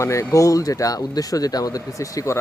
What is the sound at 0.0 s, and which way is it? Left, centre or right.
Speech, left.